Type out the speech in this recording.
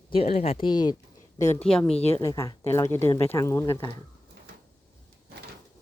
เยอะเลยค่ะ ที่เดินเที่ยวมีเยอะเลยค่ะ แต่เราจะเดินไปทางนู้นกันค่ะ